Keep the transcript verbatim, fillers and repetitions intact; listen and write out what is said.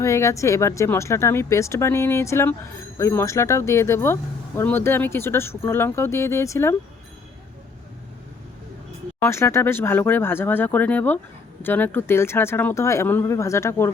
হয়ে গেছে। এবার যে মশলাটা আমি পেস্ট বানিয়ে নিয়েছিলাম ওই মশলাটাও দিয়ে দেব। ওর মধ্যে আমি কিছুটা শুকনো লঙ্কাও দিয়ে দিয়েছিলাম। মশলাটা বেশ ভালো করে ভাজা ভাজা করে নেব, যেন একটু তেল ছাড়া ছাড়া মতো হয়, এমনভাবে ভাজাটা করব।